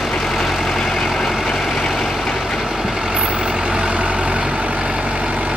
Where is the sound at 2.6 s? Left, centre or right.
Centre.